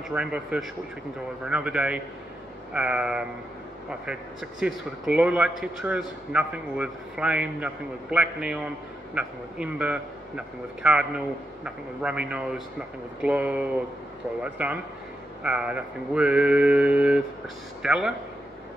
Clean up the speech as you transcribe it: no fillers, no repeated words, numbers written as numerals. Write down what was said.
Rainbow fish, which we can go over another day. I've had success with glowlight tetras, nothing with flame, nothing with black neon, nothing with ember, nothing with cardinal, nothing with rummy nose, nothing with glow, glowlight's done, nothing with Stella.